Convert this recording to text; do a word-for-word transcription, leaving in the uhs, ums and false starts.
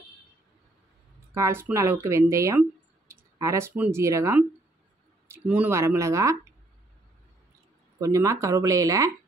கால் spoon அளவுக்கு வெந்தயம், அரை ஸ்பூன் ஜீரகம், மூணு வரமிளகா, கொஞ்சமாக கருவேப்பிலை இலை.